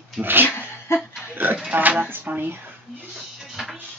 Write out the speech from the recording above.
Oh, that's funny.